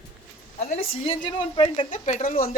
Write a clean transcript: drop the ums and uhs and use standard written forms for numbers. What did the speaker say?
ಆಮೇಲೆ CNGನೂ ಒಂದು ಪಾಯಿಂಟ್ ಅಂತೆ, ಪೆಟ್ರೋಲ್ ಒಂದೇ.